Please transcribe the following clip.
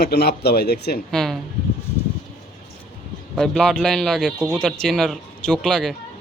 একটা নাপ্তা ভাই, দেখছেন? হ্যাঁ ভাই, ব্লাড লাইন লাগে, কবুতর চেনার চোখ লাগে।